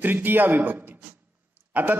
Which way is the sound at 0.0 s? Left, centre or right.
Right.